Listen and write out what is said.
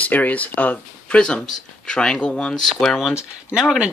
Areas of prisms, triangle ones, square ones. Now we're going to